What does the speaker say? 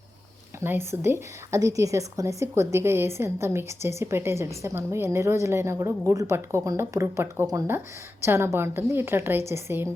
నైస్ది, అది తీసేసుకొనేసి కొద్దిగా వేసి అంతా మిక్స్ చేసి పెట్టేసేస్తే మనము ఎన్ని రోజులైనా కూడా గూళ్ళు పట్టుకోకుండా, పురుగు పట్టుకోకుండా చాలా బాగుంటుంది. ఇట్లా ట్రై చేసేయండి.